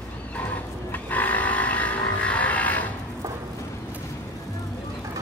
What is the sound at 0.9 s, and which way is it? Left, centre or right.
Vehicle, left.